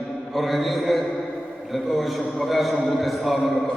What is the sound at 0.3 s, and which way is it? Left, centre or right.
A man's voice, centre.